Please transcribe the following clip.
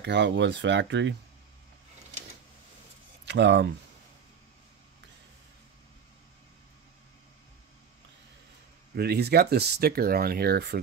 How it was factory. But he's got this sticker on here for